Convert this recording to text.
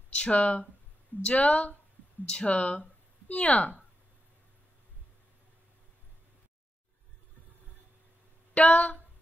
छ, ज, झ, ञ। ट।